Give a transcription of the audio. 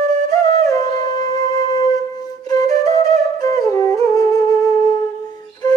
(no speech)